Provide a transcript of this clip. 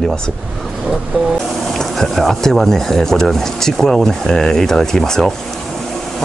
ります。あてはね、こちらね、ちくわをね、いただいてきますよ。